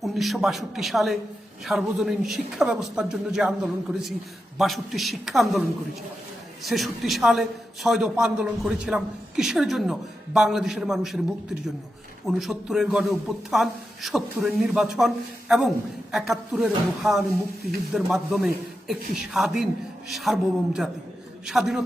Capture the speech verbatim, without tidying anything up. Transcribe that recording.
উনিশশো বাষট্টি সালে সার্বজনীন শিক্ষা ব্যবস্থার জন্য যে আন্দোলন করেছি, বাষট্টি শিক্ষা আন্দোলন করেছি। ছেষট্টি সালে ছয় দফা আন্দোলন করেছিলাম কিসের জন্য? বাংলাদেশের মানুষের মুক্তির জন্য। উনসত্তরের গণ অভ্যুত্থান, সত্তরের নির্বাচন এবং একাত্তরের মহান মুক্তিযুদ্ধের মাধ্যমে একটি স্বাধীন সার্বভৌম জাতি, স্বাধীনতা।